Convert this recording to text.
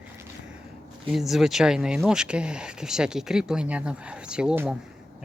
Від звичайної ножки, всякі кріплення, ну, в цілому.